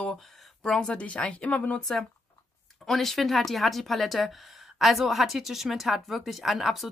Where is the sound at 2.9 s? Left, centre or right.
Centre.